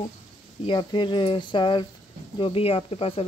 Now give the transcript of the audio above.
या फिर सर्फ, जो भी आपके पास।